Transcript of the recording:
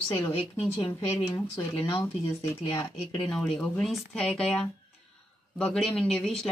સેલો એકની જેમ ફેરવી મૂકશું એટલે 9 થઈ જશે, એટલે આ એકડે નવડે 19 થઈ ગયા. બગડે મીંડે 20.